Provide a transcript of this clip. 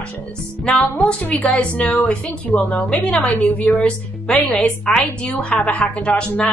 Now, most of you guys know, I think you all know, maybe not my new viewers, but anyways, I do have a Hackintosh, and that